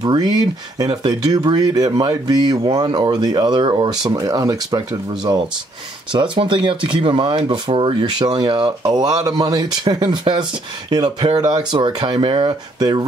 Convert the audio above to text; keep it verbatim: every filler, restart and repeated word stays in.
Breed, and if they do breed, it might be one or the other or some unexpected results. So that's one thing you have to keep in mind before you're shelling out a lot of money to invest in a paradox or a chimera. They